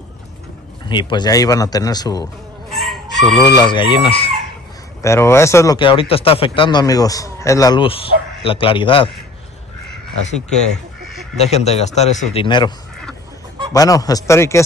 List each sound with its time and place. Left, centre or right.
0.8 s speech: centre
2.7 s chicken: centre
3.4 s speech: centre
11.3 s a man's voice: left
13.7 s speech: centre